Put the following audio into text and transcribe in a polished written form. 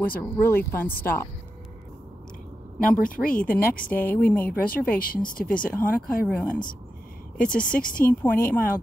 Was a really fun stop. Number 3, the next day we made reservations to visit Honokai Ruins. It's a 16.8 mile